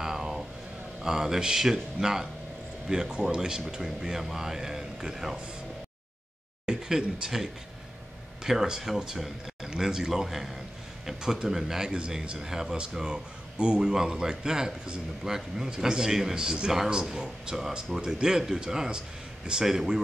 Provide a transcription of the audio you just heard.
How there should not be a correlation between BMI and good health. They couldn't take Paris Hilton and Lindsay Lohan and put them in magazines and have us go, ooh, we want to look like that, because in the black community, that's not even desirable to us. But what they did do to us is say that we